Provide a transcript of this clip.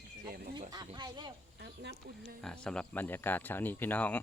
เจมส์ อาบให้เร็ว อาบน้ำอุ่นเลย สำหรับบรรยากาศเช้านี้พี่น้อง